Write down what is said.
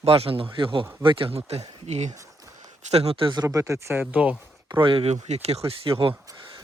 Бажано його витягнути і встигнути зробити це до проявів якихось його.